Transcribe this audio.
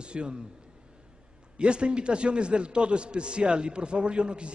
Y esta invitación es del todo especial y por favor yo no quisiera.